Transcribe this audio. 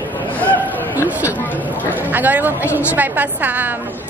Enfim. Agora a gente vai passar.